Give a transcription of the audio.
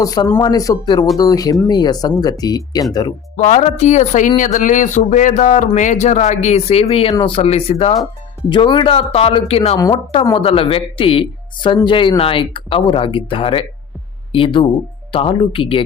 ಸನ್ಮಾನಿಸುತ್ತಿರುವುದು ಹೆಮ್ಮೆಯ ಸಂಗತಿ ಎಂದರು. ಭಾರತೀಯ ಸೈನ್ಯದಲ್ಲಿ ಸುಬೇದಾರ್ ಮೇಜರ್ ಆಗಿ ಸೇವೆಯನ್ನು ಸಲ್ಲಿಸಿದ ಜೋಯಿಡಾ ತಾಲೂಕಿನ ಮೊಟ್ಟ ಮೊದಲ ವ್ಯಕ್ತಿ ಸಂಜಯ್ ನಾಯ್ಕ್ ಅವರಾಗಿದ್ದಾರೆ. ಇದು ತಾಲೂಕಿಗೆ.